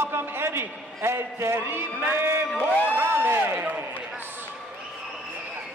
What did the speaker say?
Welcome Erik El Terrible Morales.